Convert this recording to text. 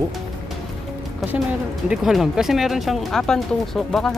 Kasi meron, hindi ko alam. Kasi meron siyang pantusok. Baka